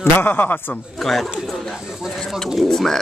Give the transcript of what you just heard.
Awesome. Go ahead. Oh, Matt.